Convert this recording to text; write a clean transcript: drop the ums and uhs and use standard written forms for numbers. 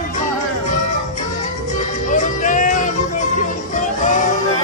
Put him down, you're gonna kill the front row.